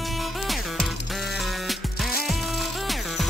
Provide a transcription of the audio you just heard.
(no speech)